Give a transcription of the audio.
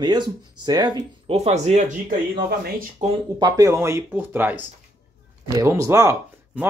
Mesmo, serve. Vou fazer a dica aí novamente com o papelão aí por trás. Vamos lá, ó.